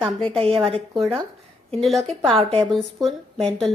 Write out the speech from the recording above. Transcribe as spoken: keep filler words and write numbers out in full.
Complete అయ్యే వరకు కూడా. ఇందులోకి పావు టేబుల్ స్పూన్ మెంతులు.